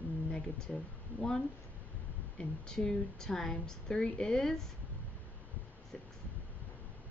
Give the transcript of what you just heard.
negative 1. And 2 times 3 is 6.